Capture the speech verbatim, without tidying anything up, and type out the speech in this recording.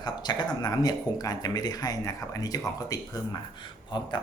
ครับฉากกั้นอาบน้ำเนี่ยโครงการจะไม่ได้ให้นะครับ อันนี้เจ้าของเขาติดเพิ่มมา พร้อมกับ